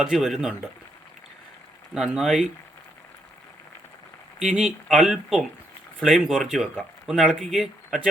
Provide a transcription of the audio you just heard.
വരുന്നുണ്ട് നന്നായി. ഇനി അല്പം ഫ്ലെയിം കുറച്ച് വെക്കാം. ഒന്ന് ഇളക്കിക്കേ അച്ഛാ.